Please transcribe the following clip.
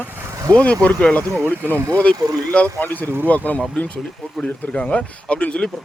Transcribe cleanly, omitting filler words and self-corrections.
போதைப் பொருட்கள் எல்லாத்தையுமே ஒழிக்கணும், போதைப் பொருள் இல்லாத பாண்டிச்சேரி உருவாக்கணும் அப்படின்னு சொல்லி போர்க்கொடி எடுத்திருக்காங்க அப்படின்னு சொல்லி.